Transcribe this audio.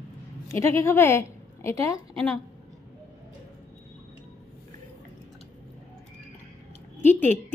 এটা কে খাবে? এটা এ নাও। কি।